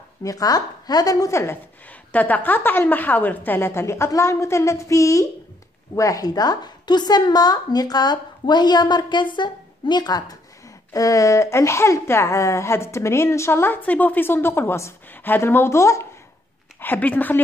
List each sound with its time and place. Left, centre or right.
0.2 s speech: left
2.1 s a woman's voice: left
10.9 s speech: left
16.8 s a woman's voice: left